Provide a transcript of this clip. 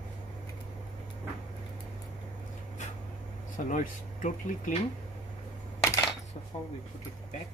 So now it's totally clean. So how we put it back.